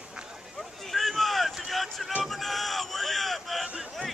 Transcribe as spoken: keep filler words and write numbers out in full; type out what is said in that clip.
Steve, you got your number now. Where you at, baby?